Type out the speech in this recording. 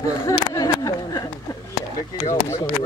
Mickey, oh, Mickey.